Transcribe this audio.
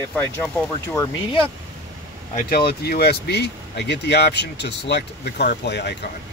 If I jump over to our media, I tell it the USB, I get the option to select the CarPlay icon.